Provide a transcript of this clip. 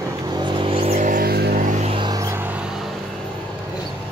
(no speech)